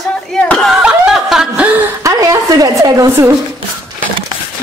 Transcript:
Yeah. I think I still got tag on too.